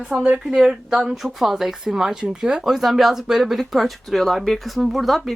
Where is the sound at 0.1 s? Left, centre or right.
Centre.